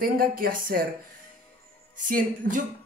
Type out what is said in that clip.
Tenga que hacer. Si yo